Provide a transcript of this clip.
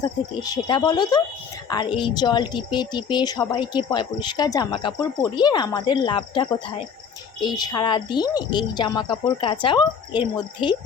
থেকে, সেটা বলো তো? আর এই জল টিপে টিপে সবাইকে পরিষ্কার জামা কাপড় পরিয়ে আমাদের লাভটা কোথায়? এই সারাদিন এই জামা কাপড় কাচাও এর মধ্যেই।